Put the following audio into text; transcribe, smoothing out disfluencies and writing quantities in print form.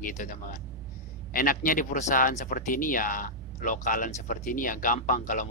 Gitu teman. Enaknya di perusahaan seperti ini ya, lokalan seperti ini ya, gampang kalau.